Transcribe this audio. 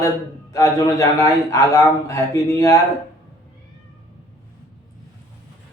তার জন্য জানাই আগাম happy new year.